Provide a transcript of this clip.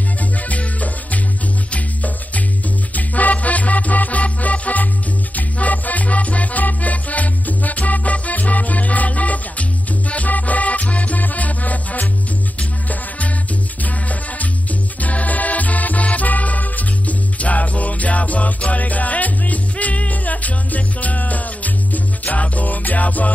La cumbia folclórica es inspiración de esclavo. La cumbia.